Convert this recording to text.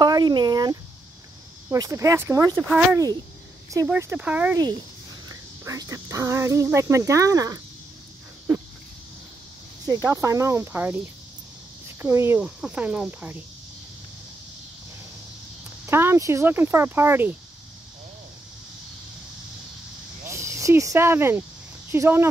Party, man. Where's the ask him, where's the party? Say, where's the party? Where's the party? Like Madonna. She's like, I'll find my own party. Screw you. I'll find my own party. Tom, she's looking for a party. She's 7. She's old enough.